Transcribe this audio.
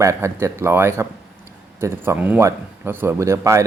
8,700 ครับ 72 งวด รถสวยมือเดียวป้าย